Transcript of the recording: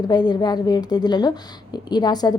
25, 26, 27 తేదీలలో ఈ రాశి.